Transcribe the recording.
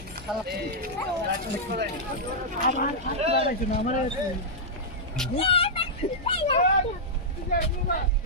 আমার।